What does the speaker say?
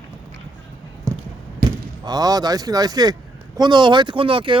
아, nice kick, nice kick. 코너, 화이트 코너 할게요.